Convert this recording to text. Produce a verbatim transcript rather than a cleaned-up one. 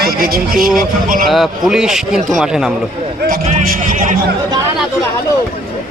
মধ্যে কিন্তু আহ, পুলিশ কিন্তু মাঠে নামলো। তাকে পুরস্কৃত করব।